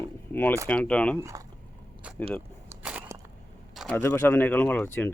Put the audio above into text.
മുളയ്ക്കാനായിട്ടാണ് ഇത്. അത് പക്ഷെ അതിനേക്കാളും വളർച്ചയുണ്ട്.